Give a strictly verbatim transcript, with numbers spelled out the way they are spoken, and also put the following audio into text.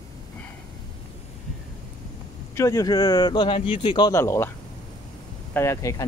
这就是洛杉矶最高的楼了，大家可以看。